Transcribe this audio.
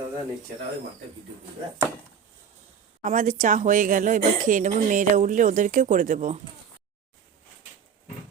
আমাদের চা হয়ে গেল, এবার খেয়ে নেবো। মেয়েরা উঠলে ওদেরকেও করে দেবো।